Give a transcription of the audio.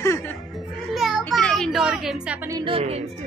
इकडे indoor games आहे, आपण इंडोर गेम्स.